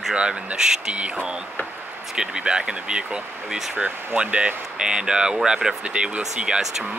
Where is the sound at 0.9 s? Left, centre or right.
Right.